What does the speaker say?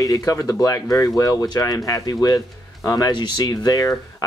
It covered the black very well, which I am happy with. As you see there.